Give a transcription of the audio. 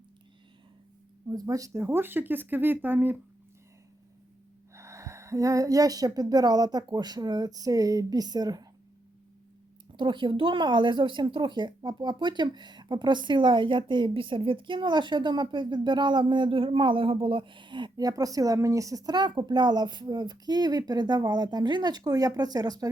Ось бачите, горщики з квітами. Я ще підбирала також цей бісер трохи вдома, але зовсім трохи. А потім попросила, я той бісер відкинула, що я вдома підбирала, в мене дуже мало його було. Я просила, мені сестра купляла в Києві, передавала там жіночку, я про це розповідала.